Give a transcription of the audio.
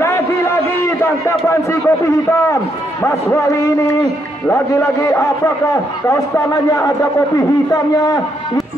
Lagi-lagi tangkapan si kopi hitam Mas Wali ini. Lagi-lagi apakah kaos tangannya ada kopi hitamnya?